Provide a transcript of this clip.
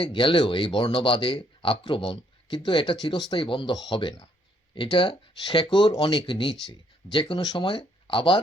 গেলেও এই বর্ণবাদে আক্রমণ কিন্তু এটা চিরস্থায়ী বন্ধ হবে না। এটা শেকড় অনেক নিচে, যে কোনো সময় আবার।